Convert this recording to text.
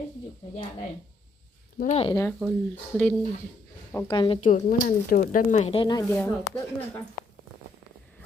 อยู่ขยะได้ บ่ได้นะคนลิ้น ของการกระจูดเมื่อนั้นจูดได้ใหม่ได้น้อยเดียว เลิกเมื่อก่อน.